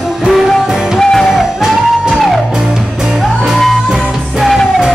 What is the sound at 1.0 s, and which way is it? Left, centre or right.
Music, centre.